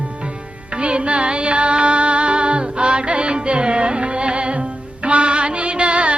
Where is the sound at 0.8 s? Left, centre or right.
Right.